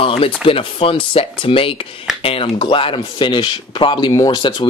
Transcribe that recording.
It's been a fun set to make, and I'm glad I'm finished. Probably more sets will